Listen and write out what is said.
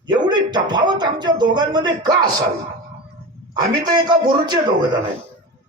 एवढी तफावत आमच्या दोघांमध्ये का असावी? आम्ही तर एका गुरुचे दोघ जण आहे.